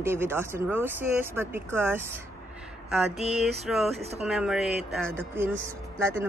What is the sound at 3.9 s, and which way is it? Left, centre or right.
Speech, right.